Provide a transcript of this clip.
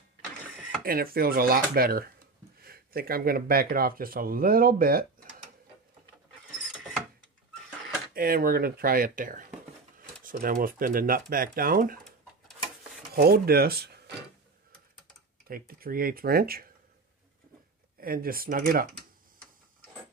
And it feels a lot better. I think I'm going to back it off just a little bit. And we're going to try it there. So then we'll spin the nut back down. Hold this. Take the 3/8 wrench and just snug it up.